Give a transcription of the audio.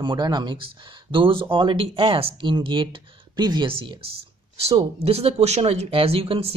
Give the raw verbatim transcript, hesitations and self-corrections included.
Thermodynamics, those already asked in GATE previous years. So this is the question, as you, as you can see.